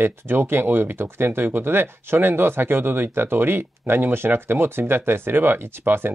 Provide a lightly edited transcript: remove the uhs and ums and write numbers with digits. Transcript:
条件及び特典ということで、初年度は先ほどと言った通り、何もしなくても積み立てすれば1%